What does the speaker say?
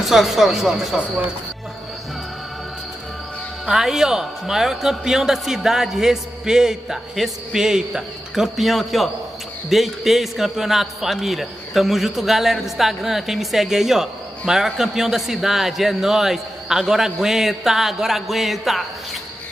Suave, suave, suave, suave. Aí, ó, maior campeão da cidade, respeita, respeita. Campeão aqui, ó. Deitei esse campeonato, família. Tamo junto, galera do Instagram, quem me segue aí, ó. Maior campeão da cidade, é nóis. Agora aguenta, agora aguenta.